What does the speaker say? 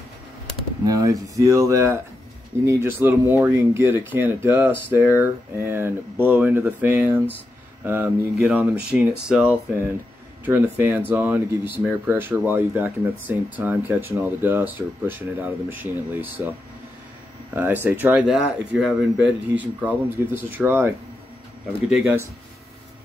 Now if you feel that you need just a little more, you can get a can of dust there and blow into the fans. You can get on the machine itself and turn the fans on to give you some air pressure while you vacuum at the same time, catching all the dust or pushing it out of the machine at least. So I say try that. If you're having bed adhesion problems, give this a try. Have a good day, guys.